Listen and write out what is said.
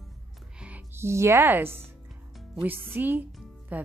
Yes, we see that.